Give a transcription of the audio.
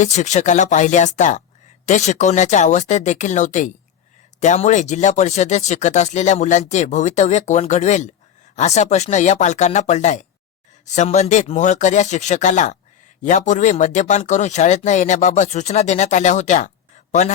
शिक्षकाला पाहिले असता ते शिकवण्याच्या अवस्थेत देखील नव्हते. त्यामुळे जिल्हा परिषदेत शिकत असलेल्या मुलांचे भवितव्य कोण घडवेल असा प्रश्न या पालकांना पडलाय. संबंधित मोहोळकर या शिक्षकाला यापूर्वी मद्यपान करून शाळेत न येण्याबाबत सूचना देण्यात आल्या होत्या, पण.